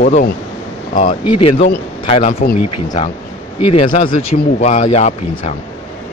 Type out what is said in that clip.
活动啊，1点钟台南凤梨品尝，1点30青木瓜鸭品尝。